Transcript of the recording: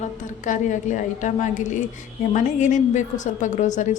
ತರಕಾರಿ ಆಗಲಿ, ಐಟಮ್ ಆಗಲಿ, ಮನೆಗೆ ಏನೇನು ಬೇಕು ಸ್ವಲ್ಪ ಗ್ರೋಸರೀಸ್.